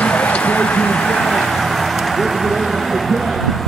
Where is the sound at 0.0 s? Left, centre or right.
Left.